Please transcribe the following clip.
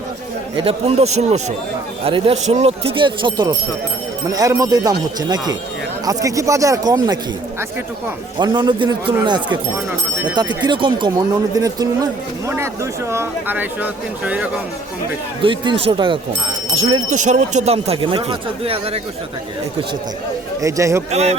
এটা 1500-1600, আর এটা 16 থেকে 1700, মানে এর মধ্যেই দাম হচ্ছে নাকি? আজকে কি বাজার কম নাকি? আজকে একটু কম। অন্য অন্য দিনের তুলনায় আজকে কম। তাতে কিরকম কম অন্য অন্য দিনের তুলনায়? মনে 200, 250, 300 এরকম কম বেশি। 200-300 টাকা কম। আসলে এটা তো সর্বোচ্চ দাম থাকে নাকি? সর্বোচ্চ 2000, 2100 থাকে। 2100 থাকে। এই যাই হোক।